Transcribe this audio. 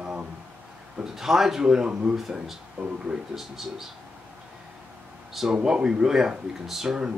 But the tides really don't move things over great distances. So what we really have to be concerned